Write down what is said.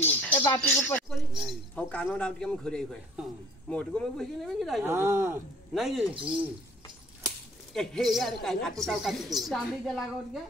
ଏ ବାପିକୁ। ହଉ, କାନଟା ଟିକେ ମୁଁ ଘୁରେଇ ହୁଏ। ମୋଟକୁ ମୁଁ ବୋହିକି ନେବି କି ନାଇଁ? ନାଇଁ କି? ଏ ହେ ୟାର, କାହିଁ ଆକୁ ତାକୁ କାଟିଛୁ? ଚାନ୍ଦି ଦେଲା ଟିକେ।